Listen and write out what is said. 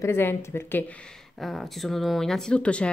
Presenti perché ci sono, innanzitutto c'è